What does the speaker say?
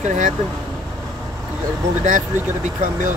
Going to happen? We're naturally going to become